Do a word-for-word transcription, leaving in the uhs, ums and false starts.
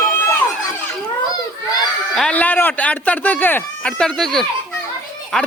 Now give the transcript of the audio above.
എല്ലാരും അടുത്തടുത്ത് നിക്ക്, അടുത്തടുത്ത് നിക്ക്.